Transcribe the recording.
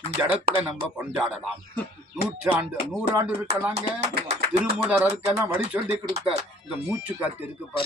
இந்த இடத்துல நம்ம கொண்டாடலாம். நூற்றாண்டு 100 ஆண்டு இருக்கலாங்க. திருமூலர் அதுக்கெல்லாம் வழி சொல்லி கொடுத்தார். இந்த மூச்சு காத்து இருக்கு பாருங்க.